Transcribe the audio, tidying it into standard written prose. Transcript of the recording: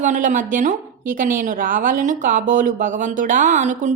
ధ్వనుల మధ్యను ఇక నేను రావాలను కాబోలు భగవంతుడా అనుకుంటూ.